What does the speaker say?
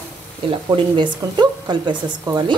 ఇలా పొడిని వేసుకుంటూ కలిపేసేసుకోవాలి.